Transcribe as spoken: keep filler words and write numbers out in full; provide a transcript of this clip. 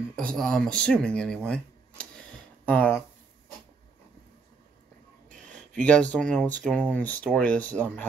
I'm assuming anyway. Uh, if you guys don't know what's going on in the story, this is, I'm